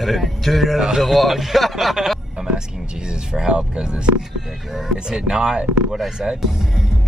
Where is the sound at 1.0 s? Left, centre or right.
Centre.